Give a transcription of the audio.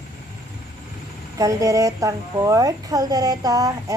Kalderetang pork, kaldereta.